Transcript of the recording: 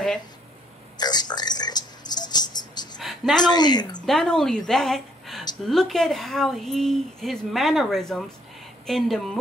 That's crazy. Not only that, look at how his mannerisms in the